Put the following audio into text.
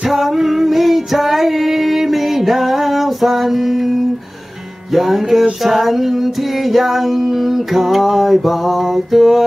ทำให้ใจ ไม่หนาวสั่น อย่างกับฉันที่ยังคอยบอกตัว